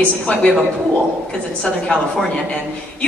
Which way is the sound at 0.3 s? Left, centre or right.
Left.